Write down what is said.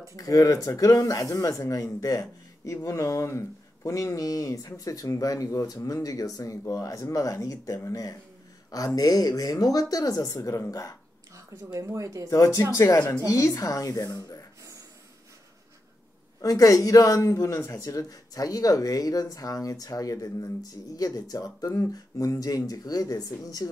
그렇죠. 그런 아줌마 생각인데 이분은 본인이 30대 중반이고 전문직 여성이고 아줌마가 아니기 때문에 아, 내 외모가 떨어져서 그런가. 아, 그래서 외모에 대해서 더 집착하는 이 상황이 되는 거예요. 그러니까 이런 분은 사실은 자기가 왜 이런 상황에 처하게 됐는지, 이게 대체 어떤 문제인지 그거에 대해서 인식을